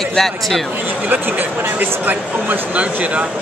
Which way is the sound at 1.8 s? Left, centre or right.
Right.